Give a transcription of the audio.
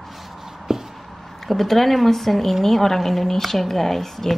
Kebetulan yang mesen ini orang Indonesia guys.